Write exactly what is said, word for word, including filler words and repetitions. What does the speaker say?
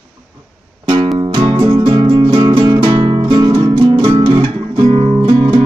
(no speech)